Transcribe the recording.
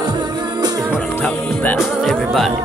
Is what I'm talking about, everybody.